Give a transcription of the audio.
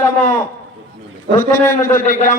రుద్దినేని గ్రామం.